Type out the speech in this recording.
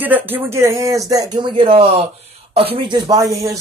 Can we get a hands down? Can we get a? Can we just buy your hands?